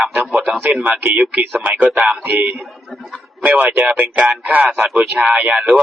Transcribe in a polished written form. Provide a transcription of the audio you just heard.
ทั้งหมดทั้งสิ้นมากี่ยุคกี่สมัยก็ตามที ไม่ว่าจะเป็นการฆ่าสัตว์บูชายัญหรือ